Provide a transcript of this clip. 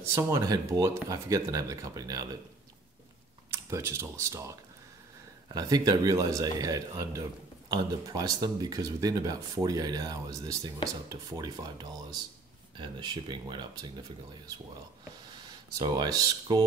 Someone had bought, I forget the name of the company now, that purchased all the stock. And I think they realized they had underpriced them, because within about 48 hours, this thing was up to $45 and the shipping went up significantly as well. So I scored.